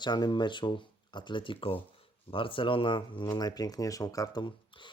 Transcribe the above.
Chcianym meczu Atletico Barcelona, no najpiękniejszą kartą.